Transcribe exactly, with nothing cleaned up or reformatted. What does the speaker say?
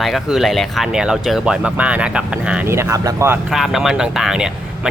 ก็คือหลาย ๆ คันเนี่ยเราเจอบ่อยมากๆนะกับปัญหานี้นะครับ แล้วก็คราบน้ำมันต่างๆเนี่ยมัน